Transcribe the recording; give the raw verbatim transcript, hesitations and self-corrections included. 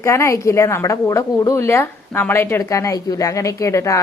എടുക്കാനയക്കില്ല, നമ്മുടെ കൂടെ കൂടൂല്ല, നമ്മളായിട്ട് എടുക്കാനയക്കൂല. അങ്ങനെയൊക്കെ ഇട്ടിട്ട്.